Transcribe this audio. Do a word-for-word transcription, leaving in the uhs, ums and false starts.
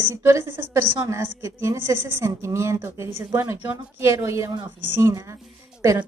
Si tú eres de esas personas que tienes ese sentimiento, que dices, bueno, yo no quiero ir a una oficina, pero